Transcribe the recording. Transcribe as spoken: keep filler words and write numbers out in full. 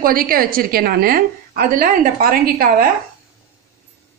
கொதிக்க வச்சுருக்கேன் நான். அதில் இந்த பரங்கிக்காவை.